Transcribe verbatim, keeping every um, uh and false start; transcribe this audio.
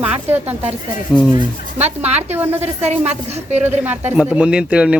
ಮಾಡ್ತೇವೆ ಅಂತಾರೆ ಸರ್. ಹ್ಞೂ ಮತ್ ಮಾಡ್ತೇವೆ ಅನ್ನೋದ್ರಿ ಸರಿ, ಮತ್ ಗಪ್ ಇರೋದ್ರಿ ಮಾಡ್ತಾರೆ. ಮತ್ತು ಮುಂದಿನ ತಿಂಗಳು.